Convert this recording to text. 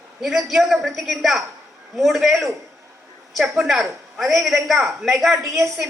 నిరుద్యోగ భృతి కింద 3,000 చెప్పున్నారు. అదేవిధంగా మెగా డిఎస్సి.